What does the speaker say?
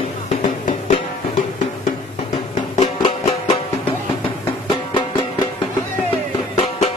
(no speech)